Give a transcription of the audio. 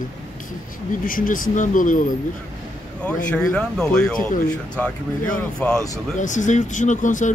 Bir düşüncesinden dolayı olabilir. O Yani şeyden dolayı olmuş. Takip ediyorum Fazıl'ı. Yani siz de yurt dışında konser